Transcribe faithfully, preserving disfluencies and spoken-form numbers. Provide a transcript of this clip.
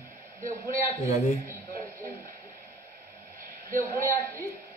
Regardez.